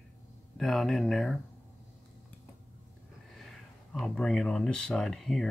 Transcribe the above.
Down in there. I'll bring it on this side here.